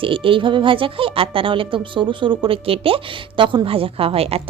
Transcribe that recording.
এইভাবে ভাজা খাই, আর তা নাহলে একদম সরু সরু করে কেটে তখন ভাজা খাওয়া হয়। আর।